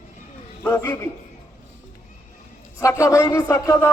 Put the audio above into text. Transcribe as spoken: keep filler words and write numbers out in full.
दोघी बी सख्या बहिणी, सख्या.